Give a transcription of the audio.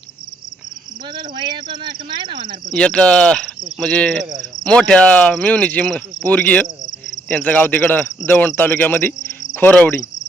बदल व्हायचा ना, नाही ना होणार बदल. एक म्हणजे मोठ्या मिवणीची पोरगी आहे. त्यांचं गाव तिकडं दौंड तालुक्यामध्ये खोरवडी.